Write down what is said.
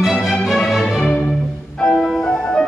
(no speech)